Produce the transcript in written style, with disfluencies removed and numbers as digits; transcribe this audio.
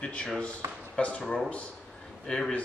Pictures, pastorals. Here is